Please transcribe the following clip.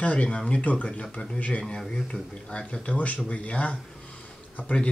Нам не только для продвижения в YouTube, а для того, чтобы я определил.